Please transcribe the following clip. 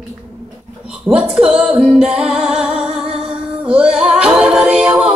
What's going down? However do you want?